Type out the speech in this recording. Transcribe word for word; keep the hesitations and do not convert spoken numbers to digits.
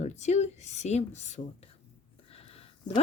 нуль цілих сім сотих.